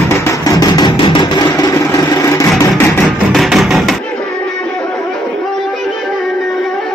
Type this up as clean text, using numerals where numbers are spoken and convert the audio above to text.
(no speech)